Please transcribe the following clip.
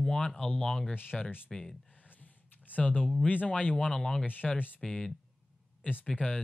Want a longer shutter speed. So the reason why you want a longer shutter speed is because